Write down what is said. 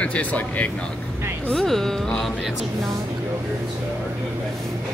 It tastes like eggnog. Nice. Ooh. It's eggnog. Yogurt, our new invention.